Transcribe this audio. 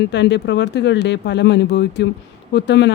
തന്റെ പ്രവർത്തികളുടെ ഫലമനുഭവിക്കും. ഉത്തമനായ.